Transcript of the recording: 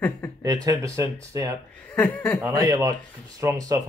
Yeah, 10% stout. I know you like strong stuff.